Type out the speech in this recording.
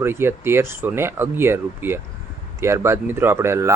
રહ્યા 1311 રૂપિયા. ત્યારબાદ મિત્રો, આપણે.